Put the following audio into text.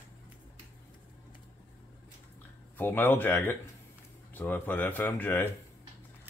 Full Metal Jacket. So I put FMJ.